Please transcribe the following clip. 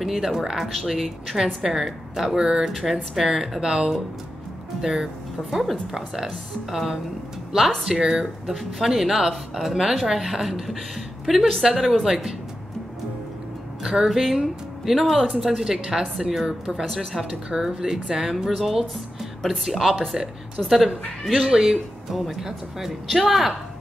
That were actually transparent, about their performance process. Last year, funny enough, the manager I had pretty much said that it was like curving. You know how like sometimes you take tests and your professors have to curve the exam results, but it's the opposite. So instead of usually, oh, my cats are fighting. Chill out!